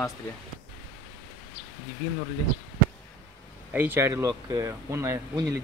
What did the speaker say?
Noastre de vinurile. Aici are loc unele.